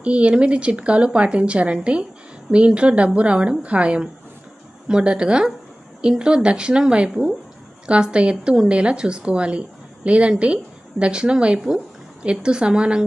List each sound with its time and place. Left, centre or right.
0.0 s a woman's voice: right